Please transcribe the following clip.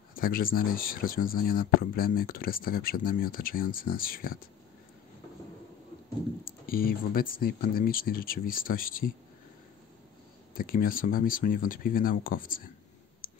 A także znaleźć rozwiązania na problemy, które stawia przed nami otaczający nas świat. I w obecnej pandemicznej rzeczywistości takimi osobami są niewątpliwie naukowcy.